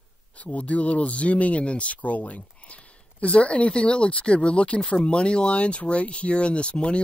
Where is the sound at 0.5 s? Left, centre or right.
Left.